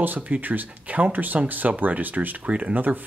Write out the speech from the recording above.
Also features countersunk subregisters to create another